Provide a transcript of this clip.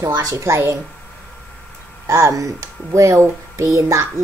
Not actually playing, will be in that.